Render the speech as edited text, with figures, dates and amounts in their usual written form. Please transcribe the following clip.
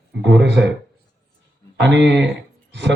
गोरे साहेब आणि.